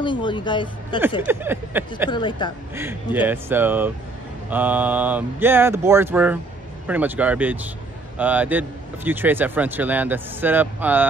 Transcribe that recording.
Well, you guys, that's it. Just put it like that. Okay. Yeah, so yeah, the boards were pretty much garbage. I did a few trades at Frontierland. The setup,